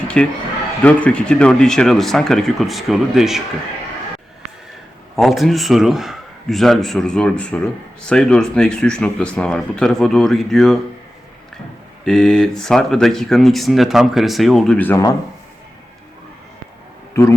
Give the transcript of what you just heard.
2. 4 kök 2, 4'ü içeri alırsan karekök 32 olur. D şıkkı. Altıncı soru. Güzel bir soru, zor bir soru. Sayı doğrusunda eksi 3 noktasına var. Bu tarafa doğru gidiyor. Saat ve dakikanın ikisinde tam kare sayı olduğu bir zaman.